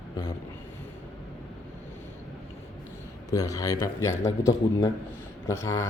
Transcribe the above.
นะครับ เผื่อใครแบบอยากได้พุทธคุณนะ ราคา